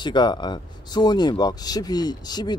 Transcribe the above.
수온이 막 12, 12.